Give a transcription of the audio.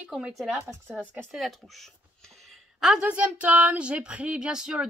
Qu'on mettait là parce que ça va se casser la tronche. Un deuxième tome, j'ai pris bien sûr le